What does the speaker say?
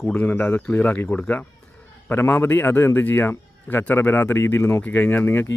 കുടുങ്ങുന്നുണ്ട്, അത് ക്ലിയറാക്കി കൊടുക്കുക. പരമാവധി അത് എന്ത് ചെയ്യാം, കച്ചറ വരാത്ത രീതിയിൽ നോക്കിക്കഴിഞ്ഞാൽ നിങ്ങൾക്ക്.